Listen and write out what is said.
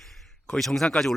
거의 정상까지.